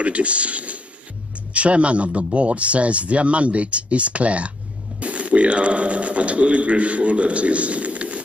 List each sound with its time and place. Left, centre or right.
0.0 s a man's voice: right